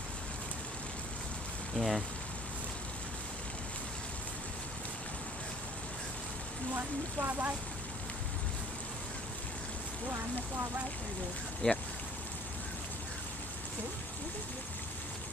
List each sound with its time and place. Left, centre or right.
1.8 s speech: centre
6.7 s speech: right
11.6 s speech: centre